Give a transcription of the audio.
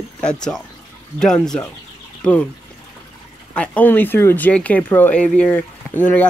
That's all. Dunzo. Boom. I only threw a JK Pro Aviator, and then I got